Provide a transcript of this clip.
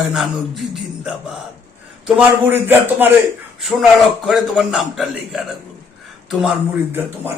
নানকজি জিন্দাবাদ। তোমার মুরিদরা তোমারে সোনার অক্ষরে তোমার নামটা লেখা রাখুন, তোমার মুরিদরা তোমার।